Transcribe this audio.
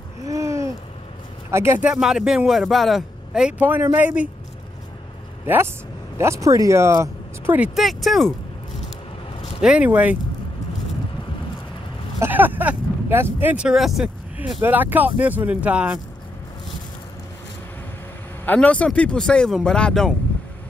I guess that might have been what, about a 8-pointer maybe? That's pretty, it's pretty thick too. Anyway, that's interesting that I caught this one in time. I know some people save them, but I don't.